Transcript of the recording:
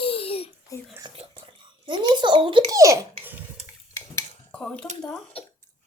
Ne neyse oldu ki? Koydum da.